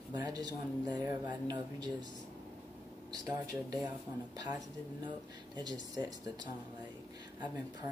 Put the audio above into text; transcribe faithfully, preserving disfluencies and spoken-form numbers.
But I just want to let everybody know, if you just start your day off on a positive note, that just sets the tone. Like, I've been praying.